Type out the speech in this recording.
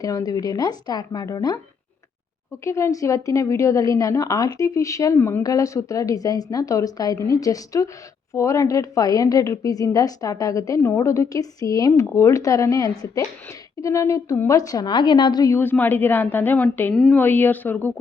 ಒಂದು ವಿಡಿಯೋನ ಸ್ಟಾರ್ಟ್ ಮಾಡೋಣ. ಓಕೆ ಫ್ರೆಂಡ್ಸ್, ಇವತ್ತಿನ ವಿಡಿಯೋದಲ್ಲಿ ನಾನು ಆರ್ಟಿಫಿಷಿಯಲ್ ಮಂಗಳಸೂತ್ರ ಡಿಸೈನ್ಸ್ನ ತೋರಿಸ್ತಾ ಇದ್ದೀನಿ. ಜಸ್ಟು 400-500 ರುಪೀಸಿಂದ ಸ್ಟಾರ್ಟ್ ಆಗುತ್ತೆ. ನೋಡೋದಕ್ಕೆ ಸೇಮ್ ಗೋಲ್ಡ್ ಥರನೇ ಅನಿಸುತ್ತೆ. ಇದನ್ನು ನೀವು ತುಂಬ ಚೆನ್ನಾಗಿ ಏನಾದರೂ ಯೂಸ್ ಮಾಡಿದ್ದೀರಾ ಅಂತಂದರೆ ಒಂದು 10 ಇಯರ್ಸ್ವರೆಗೂ.